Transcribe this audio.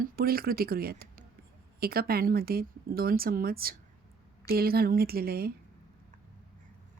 पुढील कृती करूयात. एका पॅनमध्ये 2 चम्मच तेल घालून घेतलेलं आहे.